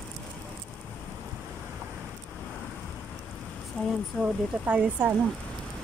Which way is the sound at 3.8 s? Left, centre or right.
Centre.